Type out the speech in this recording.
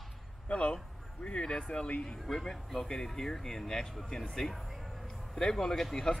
Hello, we're here at SLE Equipment, located here in Nashville, Tennessee. Today we're going to look at the